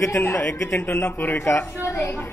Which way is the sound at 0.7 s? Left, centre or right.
Left.